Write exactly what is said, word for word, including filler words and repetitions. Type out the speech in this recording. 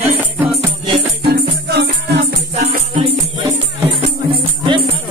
कसमले।